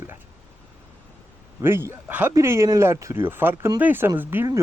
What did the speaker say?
Ve habire yeniler türüyor. Farkındaysanız bilmiyorum.